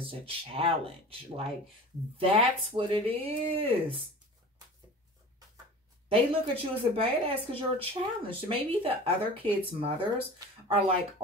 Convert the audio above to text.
A challenge. Like, that's what it is. They look at you as a badass because you're a challenge. Maybe the other kids' mothers are like